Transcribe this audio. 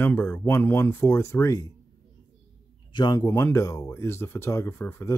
Number 1143. John Guimundo is the photographer for this.